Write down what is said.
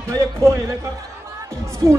Now you quiet like a school.